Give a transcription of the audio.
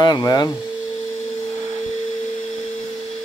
Man.